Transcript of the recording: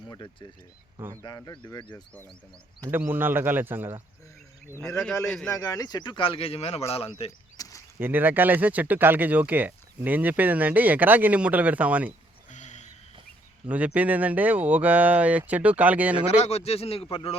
మూట వచ్చేసి దాంట్లో డివైడ్ చేసుకోవాలంతే మనం. అంటే 3-4 రకాలు వేసాం కదా. ఎన్ని రకాలు వేసినా కానీ చెట్టు కాలు కేజీ మీద పడాలంతే. ఎన్ని రకాలు వేసినా చెట్టు కాలు కేజీ ఓకే. నేను చెప్పేది ఏంటంటే ఎకరాకి ఎన్ని మూటలు పెడతామని. నువ్వు చెప్పింది ఏంటంటే ఒక చెట్టు కాలు కేజీ అనుకుంటే ఎకరాకు వచ్చేసి నీకు 12.